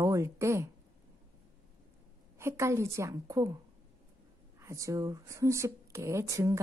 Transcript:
넣을 때 헷갈리지 않고 아주 손쉽게 증가.